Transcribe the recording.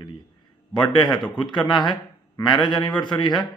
लिए। बर्थडे है तो खुद करना है, मैरिज एनिवर्सरी है।